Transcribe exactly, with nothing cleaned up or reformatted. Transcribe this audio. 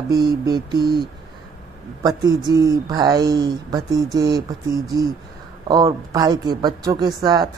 भाभी, बेटी, भतीजी, भाई, भतीजे, भतीजी और भाई के बच्चों के साथ।